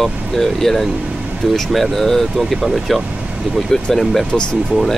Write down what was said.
jelentős, mert tulajdonképpen, hogyha mondjuk, hogy 50 embert hoztunk volna.